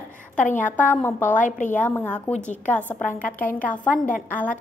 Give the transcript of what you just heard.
Ternyata mempelai pria mengaku jika seperangkat kain kafan dan alat